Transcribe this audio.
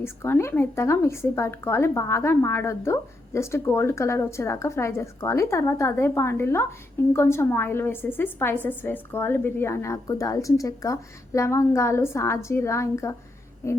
తీసుకొని మెత్తగా మిక్సీ పట్టుకోవాలి. బాగా మాడొద్దు, just gold colour వచ్చేదాకా ఫ్రై చేసుకోవాలి. తర్వాత అదే బాండిలో ఇంకొంచెం ఆయిల్ వేసేసి స్పైసెస్ వేసుకోవాలి. బిర్యానీ ఆకు, దాల్చిన చెక్క, లవంగాలు, సాజీరా, ఇంకా.